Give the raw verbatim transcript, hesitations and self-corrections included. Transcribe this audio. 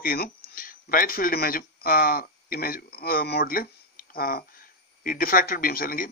ചെയ്യുന്നു. Bright field image image മോഡിൽ ഈ ഡിഫ്രാക്റ്റഡ് ബീംസ് അല്ലെങ്കിൽ.